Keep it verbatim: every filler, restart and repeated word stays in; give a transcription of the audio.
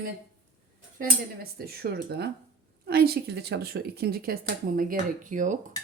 Rendelemesi de şurada. Aynı şekilde çalışıyor. İkinci kez takmama gerek yok.